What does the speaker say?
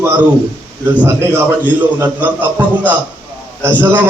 వారు ఈరోజు సండే కాబట్టి లీవ్లో ఉన్నట్టున్నారు. తప్పకుండా దశల.